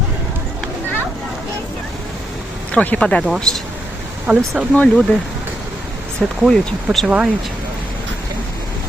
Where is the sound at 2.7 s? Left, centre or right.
Centre.